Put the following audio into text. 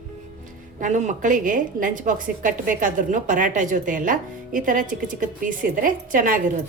ನಾನು ಮಕ್ಕಳಿಗೆ ಲಂಚ್ ಬಾಕ್ಸಿಗೆ ಕಟ್ಟಬೇಕಾದ್ರೂ ಪರಾಟ ಜೊತೆ ಎಲ್ಲ ಈ ಥರ ಚಿಕ್ಕ ಚಿಕ್ಕದ ಪೀಸ್ ಇದ್ದರೆ ಚೆನ್ನಾಗಿರುತ್ತೆ.